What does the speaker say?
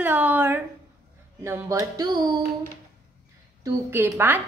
Number 2, 2 के बाद।